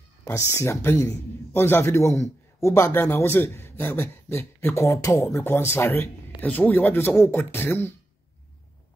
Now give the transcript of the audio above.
Kwasia mpanyini. Ɔn sɛ afei de wahu. Woba Ghana wo se mekɔɔ tɔɔ, mekɔɔ nsrahwɛ. Nso woyɛ wadwene sɛ wokɔ trem.